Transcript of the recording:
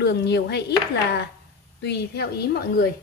Đường nhiều hay ít là tùy theo ý mọi người.